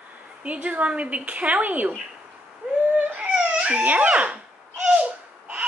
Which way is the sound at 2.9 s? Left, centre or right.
Right.